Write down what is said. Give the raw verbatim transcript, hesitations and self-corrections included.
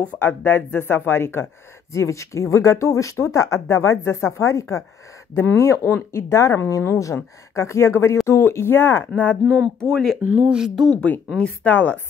Отдать за сафарика. Девочки, вы готовы что-то отдавать за сафарика? Да мне он и даром не нужен. Как я говорила, то я на одном поле нужду бы не стала.